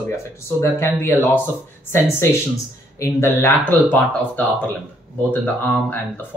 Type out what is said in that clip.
Be affected. So there can be a loss of sensations in the lateral part of the upper limb, both in the arm and the